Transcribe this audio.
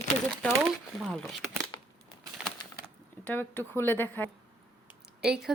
খেজুরটাও ভালো। এটাও একটু খুলে দেখায়। এই।